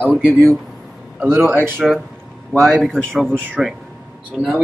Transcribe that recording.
I would give you a little extra. Why? Because truffles shrink. So now